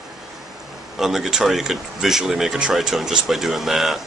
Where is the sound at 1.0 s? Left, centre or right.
Centre.